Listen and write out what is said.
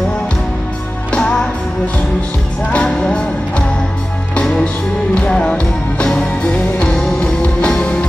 爱也许是他的爱，也需要你准备。